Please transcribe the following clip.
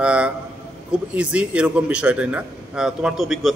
খুব ইজি এরকম বিষয়টাই না। তোমার তো অভিজ্ঞতা।